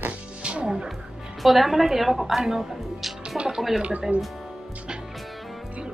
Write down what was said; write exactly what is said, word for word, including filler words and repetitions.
Oh. Pues déjamela que yo lo voy a... Ay, no, ¿cómo me pongo yo lo que tengo?